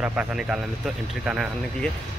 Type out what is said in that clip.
पैसा निकालने में, तो एंट्री कराने के लिए।